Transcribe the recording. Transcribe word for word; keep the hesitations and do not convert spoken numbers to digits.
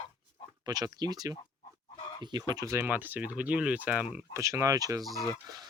початківців, які хочуть займатися відгодівлею. Це починаючи з